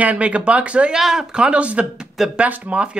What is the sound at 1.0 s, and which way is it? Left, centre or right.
Speech, centre.